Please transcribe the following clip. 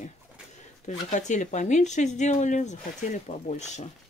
То есть захотели поменьше сделали, захотели побольше.